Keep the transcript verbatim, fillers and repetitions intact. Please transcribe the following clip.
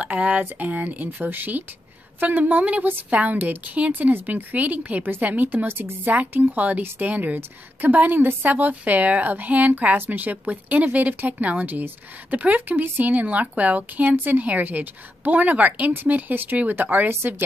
As an info sheet. From the moment it was founded, Canson has been creating papers that meet the most exacting quality standards, combining the savoir-faire of hand craftsmanship with innovative technologies. The proof can be seen in Larkwell Canson Heritage, born of our intimate history with the artists of